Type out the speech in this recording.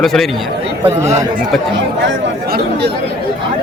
எவ்வளோ சொல்லிடுறீங்க? 33.